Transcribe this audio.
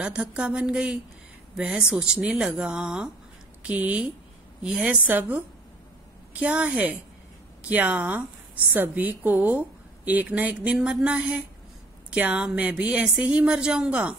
धक्का बन गई। वह सोचने लगा कि यह सब क्या है? क्या सभी को एक न एक दिन मरना है? क्या मैं भी ऐसे ही मर जाऊंगा?